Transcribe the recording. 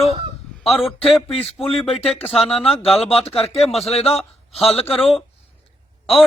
اور اوتھے پیس فلی بیٹھے کساناں نال گل بات کر کے مسئلے دا حل کرو۔ اور